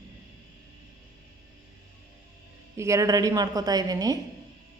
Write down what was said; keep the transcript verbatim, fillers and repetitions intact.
ಈಗ ಎರಡು ರೆಡಿ ಮಾಡ್ಕೋತಾ ಇದ್ದೀನಿ.